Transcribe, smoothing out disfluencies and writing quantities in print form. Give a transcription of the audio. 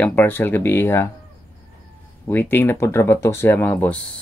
Ang partial gabi ha. Waiting na pod ra ba to siya, mga boss.